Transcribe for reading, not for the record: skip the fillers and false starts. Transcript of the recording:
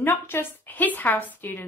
Not just his house students.